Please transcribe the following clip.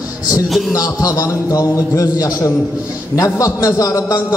Sildim Natavanın qanlı göz yaşın, Nəvvab məzarından.